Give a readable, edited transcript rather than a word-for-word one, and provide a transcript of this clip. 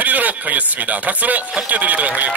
드리도록 하겠습니다. 박수로 함께 드리도록 하겠습니다.